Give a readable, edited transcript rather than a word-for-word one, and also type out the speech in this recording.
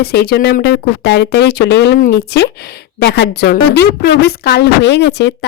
সেই জন্য আমরা খুব তাড়াতাড়ি চলে গেলাম নিচে দেখার জন্য। যদিও প্রবেশ কাল হয়ে গেছে,